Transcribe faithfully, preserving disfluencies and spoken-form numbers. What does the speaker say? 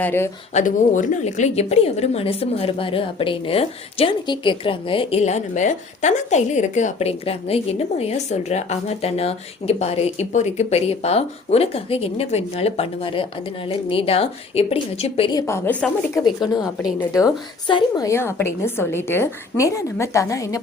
அதுவும் ஒரு நாளைக்குள்ள எப்படி அவரு மனசு மாறுவாரு அப்படின்னு ஜானகி கேக்குறாங்க. எல்லாம் நம்ம தனா கையில இருக்கு அப்படிங்கிறாங்க. என்ன மாயா சொல்ற? ஆமா தனா, இங்க பாரு, இப்போதைக்கு பெரியப்பா உனக்காக என்ன வேணாலும் பண்ணுவாரு, அதனால நீதான் எப்படியாச்சும் பெரியப்பாவை சம்மதிக்க வைக்கணும் அப்படின்னதும் சரி மாயா அப்படின்னு சொல்லிட்டு நேரா நம்ம தனா என்ன.